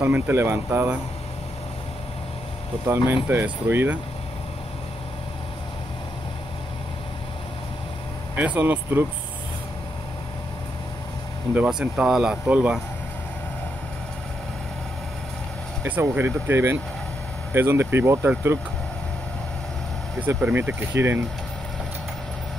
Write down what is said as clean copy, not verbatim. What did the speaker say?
Totalmente levantada, totalmente destruida. Esos son los trucks donde va sentada la tolva. Ese agujerito que ahí ven es donde pivota el truck, que se permite que giren.